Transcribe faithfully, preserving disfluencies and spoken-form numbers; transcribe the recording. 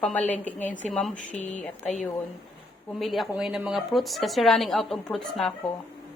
Pamalengke ngayon si Ma'am Shi at ayun. Bumili ako ngayon ng mga fruits kasi running out of fruits na ako.